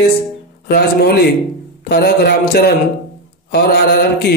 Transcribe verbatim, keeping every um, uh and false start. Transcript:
S Rajamouli, Tarak Ramcharan और are are are की।